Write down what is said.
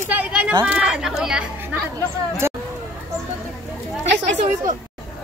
Ikaw naman, kuya. Ay, sorry po.